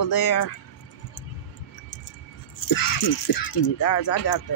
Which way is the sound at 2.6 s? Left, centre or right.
Left.